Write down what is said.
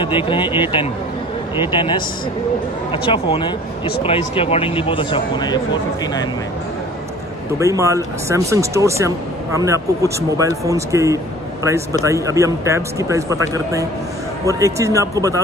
देख रहे हैं A10, A10s अच्छा फ़ोन है, इस प्राइस के अकॉर्डिंगली बहुत अच्छा फ़ोन है ये 459 में। Dubai mall Samsung store से हमने आपको कुछ मोबाइल फ़ोन्स की प्राइस बताई। अभी हम टैब्स की प्राइस पता करते हैं। और एक चीज़ मैं आपको बता